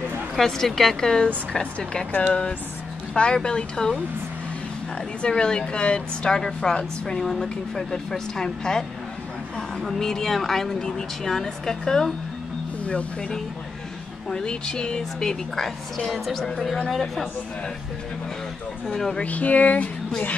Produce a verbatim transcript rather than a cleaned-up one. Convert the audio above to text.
Crested geckos, crested geckos, fire-bellied toads. Uh, these are really good starter frogs for anyone looking for a good first-time pet. Um, a medium islandy Leachianus gecko, real pretty. More leeches, baby cresteds. There's a pretty one right up front. And then over here we